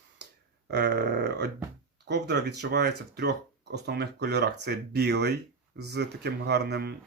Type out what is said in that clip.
Ковдра відшивається в трьох основних кольорах: це білий з таким гарним.